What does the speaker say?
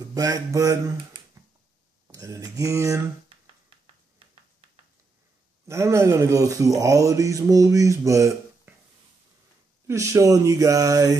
The back button, and then again. I'm not going to go through all of these movies, but just showing you guys.